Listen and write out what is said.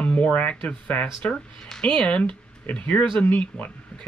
More active faster. And here's a neat one.